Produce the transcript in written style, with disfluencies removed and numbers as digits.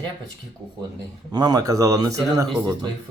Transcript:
Тряпочки кухонные. Мама казала, не сиди на холодному.